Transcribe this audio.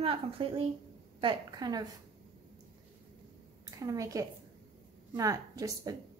Out completely, but kind of make it not just a